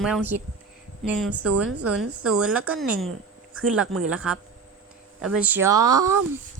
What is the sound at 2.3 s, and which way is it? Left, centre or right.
Speech, centre.